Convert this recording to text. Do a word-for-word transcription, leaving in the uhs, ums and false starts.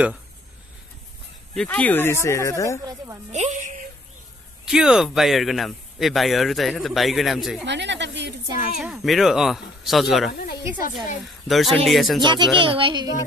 यो के हुँदैछ हेर त। के हो भाइहरूको नाम? ए भाइहरू त होइन त, भाइको नाम चाहिँ भन्नु न, तपाईँको युट्युब च्यानल छ? मेरो अँ सर्च गर, दर्शन डिएसएन सर्च गर न।